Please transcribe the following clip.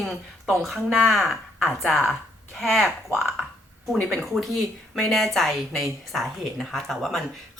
ตรงข้างหน้าอาจจะแคบกว่า คู่นี้เป็นคู่ที่ไม่แน่ใจในสาเหตุนะคะ แต่ว่ามัน